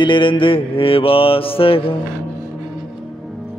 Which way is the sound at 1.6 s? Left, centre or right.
Left.